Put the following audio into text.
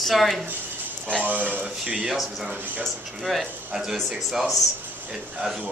Sorry. For a few years with Alain Ducasse, actually. Right. At the Essex House at.